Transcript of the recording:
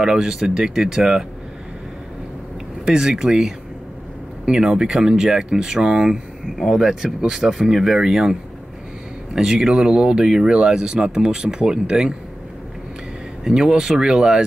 I was just addicted to physically, becoming jacked and strong, all that typical stuff when you're very young. As you get a little older, you realize it's not the most important thing. And you also realize